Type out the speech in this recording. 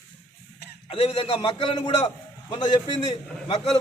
అదేవిధంగా మక్కలను కూడా మొన్న చెప్పింది, మక్కలు.